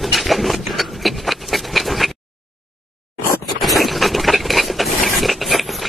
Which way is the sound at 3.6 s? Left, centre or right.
Centre.